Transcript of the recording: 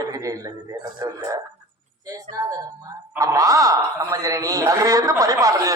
చేసినావు కదమ్మా. అమ్మా. అమ్మ జనని. నగరి ఎందుకు పని పాటలు.